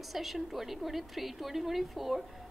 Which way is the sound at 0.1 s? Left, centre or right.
Centre.